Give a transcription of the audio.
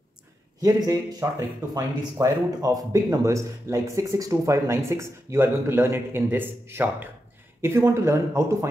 Here is a short trick to find the square root of big numbers like 662596. You are going to learn it in this short. If you want to learn how to find